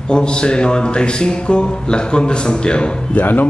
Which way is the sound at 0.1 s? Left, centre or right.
Left.